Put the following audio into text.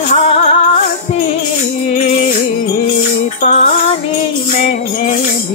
हाथी पानी में।